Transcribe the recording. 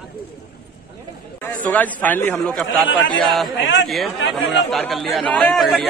So guys finally हम लोग का अफ्तार पार्टी हो चुकी है और हम लोग ने अफ्तार कर लिया, नमाज पढ़ लिया।